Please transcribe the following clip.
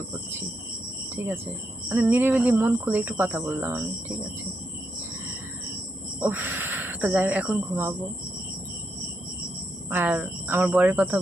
করছি, ঠিক আছে, মানে নিরিবিলি মন খুলে একটু কথা বললাম আমি, ঠিক আছে। উফ, তো যাই হোক, এখন ঘুমাবো। আর আমার বরের কথা।